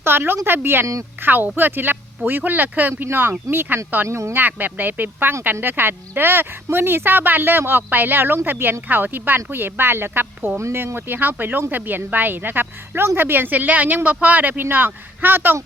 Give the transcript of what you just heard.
ตอนลงทะเบียนข้าวเพื่อที่รับปุ๋ยคนละเคิ่งพี่น้อง มีขั้นตอนยุ่งยากแบบใดไปฟังกันเด้อค่ะ เด้อ มื้อนี้ชาวบ้านเริ่มออกไปแล้ว ลงทะเบียนข้าวที่บ้านผู้ใหญ่บ้านแล้วครับผม หนึ่งว่าที่เฮาไปลงทะเบียนไว้นะครับ ลงทะเบียนเสร็จแล้วยังบ่พอเด้อพี่น้อง เฮาต้อง